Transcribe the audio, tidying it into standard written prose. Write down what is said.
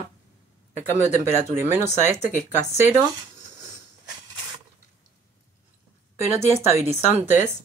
El cambio de temperatura, y menos a este que es casero, que no tiene estabilizantes.